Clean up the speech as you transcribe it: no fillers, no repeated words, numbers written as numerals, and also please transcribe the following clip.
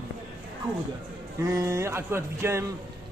Kurde. Akurat widziałem.